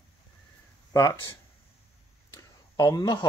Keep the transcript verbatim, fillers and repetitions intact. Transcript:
But on the whole,